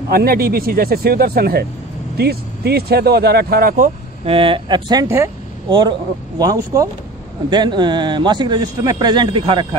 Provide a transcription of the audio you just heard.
अन्य डीबीसी जैसे शिवदर्शन है 30/6/2018 को एब्सेंट है और वहाँ उसको then मासिक रजिस्टर में प्रेजेंट दिखा रखा।